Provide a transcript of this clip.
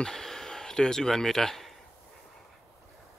Der ist über 1 Meter.